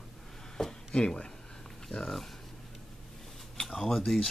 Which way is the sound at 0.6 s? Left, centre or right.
Centre.